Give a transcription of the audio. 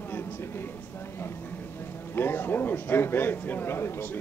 Yeah, you bet.